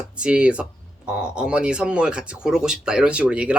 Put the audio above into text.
같이 어머니 선물 같이 고르고 싶다 이런 식으로 얘기를.